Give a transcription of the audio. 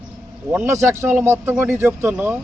ఉన్న సెక్షన్లు మొత్తం కూడా నీకు చెప్తున్నాం.